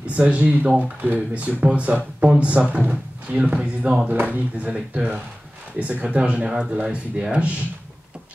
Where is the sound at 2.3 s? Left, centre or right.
Right.